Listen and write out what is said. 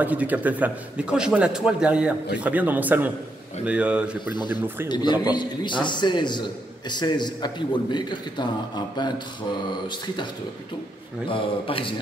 Du Captain Flamme. Mais quand je vois la toile derrière, qui fera bien dans mon salon, mais je vais pas lui demander de me l'offrir, il ne voudra pas. Lui, c'est 16 Happy Wallmaker, qui est un peintre street art plutôt, parisien.